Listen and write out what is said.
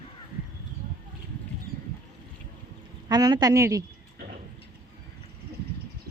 அதனால தண்ணி அடி.